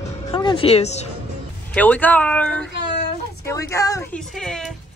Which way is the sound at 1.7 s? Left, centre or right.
Centre.